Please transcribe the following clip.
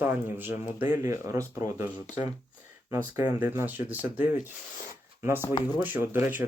Останні вже моделі розпродажу. Це у нас КМ 1969 на свої гроші. От, до речі,